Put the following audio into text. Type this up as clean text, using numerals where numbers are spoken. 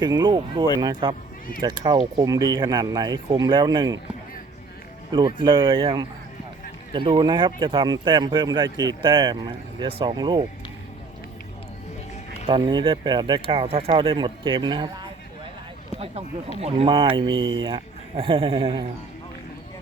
ถึงลูกด้วยนะครับ จะเข้าคุมดีขนาดไหนคุมแล้วหนึ่ง หลุดเลยครับ จะดูนะครับจะทำแต้มเพิ่มได้กี่แต้มเดี๋ยวสองลูก ตอนนี้ได้8ได้9ถ้าเข้าได้หมดเกมนะครับ ไม่ต้องหยุดทั้งหมด ไม่มีอ่ะ